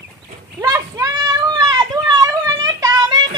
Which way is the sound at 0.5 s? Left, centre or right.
Right.